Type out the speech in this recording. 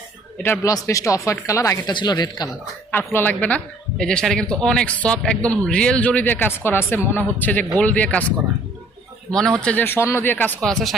এটার ব্লাউজ পিসটা off white colour, আগেরটা ছিল রেড কালার। আর খোলা লাগবে না। এই যে শাড়ি কিন্তু অনেক সফট, একদম রিয়েল জরি দিয়ে কাজ করা আছে, মনে হচ্ছে যে গোল্ড দিয়ে কাজ করা, মনে হচ্ছে যে স্বর্ণ দিয়ে কাজ করা আছে।